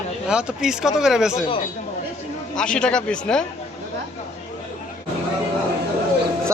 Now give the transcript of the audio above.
হ্যাঁ, তো পিস কত করে বেচেন? 80 টাকা পিস না?